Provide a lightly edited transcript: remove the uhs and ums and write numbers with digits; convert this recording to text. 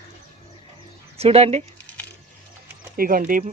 చూడండి, ఇగోండి.